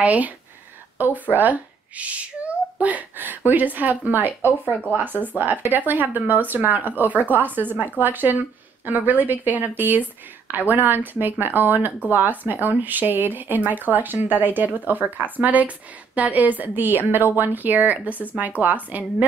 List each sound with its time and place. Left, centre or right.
0.0 s a child's voice: right